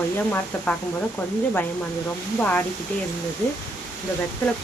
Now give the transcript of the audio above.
கொய்யா மரத்தை பார்க்கும்போது கொஞ்சம் பயமாக இருந்தது, ரொம்ப ஆடிக்கிட்டே இருந்தது. இந்த வெத்தலை.